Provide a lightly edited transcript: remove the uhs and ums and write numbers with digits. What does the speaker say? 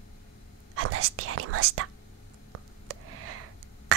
話してやりました。